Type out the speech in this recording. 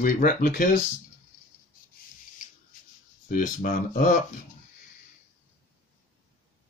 Week replicas. First man up.